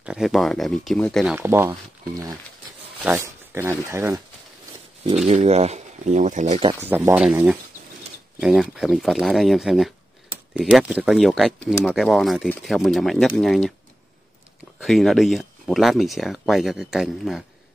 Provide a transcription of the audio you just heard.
Cắt hết bo để mình kiếm cái cây nào có bo. Mình, đây, cái này mình thấy rồi này. Ví dụ như anh em có thể lấy các dòng bo này này nha. Đây nha, để mình vặt lá đây anh em xem nha. Thì ghép thì có nhiều cách, nhưng mà cái bo này thì theo mình là mạnh nhất nha anh em. Khi nó đi một lát mình sẽ quay cho cái cành mà.